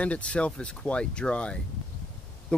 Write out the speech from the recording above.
Land itself is quite dry. The